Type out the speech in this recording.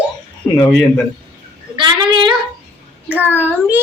ನವಿ ಅಂತಾನೆ. ಗಾನವಿ ಹೇಳು. ಗಾಂಧಿ.